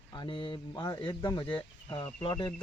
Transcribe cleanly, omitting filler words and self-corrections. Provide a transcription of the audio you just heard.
आणि एकदम म्हणजे प्लॉट एकदम.